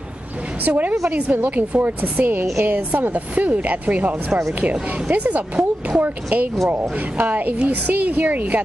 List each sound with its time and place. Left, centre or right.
0.7 s a woman's voice: right